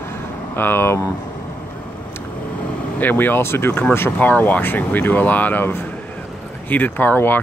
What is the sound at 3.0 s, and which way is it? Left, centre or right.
Speech, left.